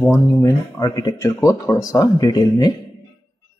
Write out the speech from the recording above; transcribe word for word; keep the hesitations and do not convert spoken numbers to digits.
Von Neumann architecture को थोड़ा सा डिटेल में।